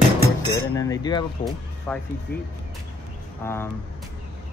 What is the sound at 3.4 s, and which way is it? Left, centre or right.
Speech, centre.